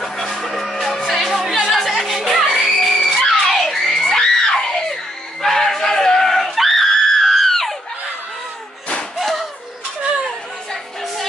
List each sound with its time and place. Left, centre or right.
0.0 s music: centre
4.1 s screaming: centre
9.1 s a sound: centre
10.7 s music: centre